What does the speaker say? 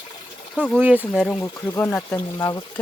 흙 위에서 내려온 거 긁어놨더니 막.